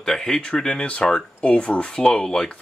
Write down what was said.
The hatred in his heart overflow like